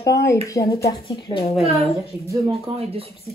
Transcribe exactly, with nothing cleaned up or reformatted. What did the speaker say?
Et puis un autre article, ouais, on va dire que j'ai deux manquants et deux substituts.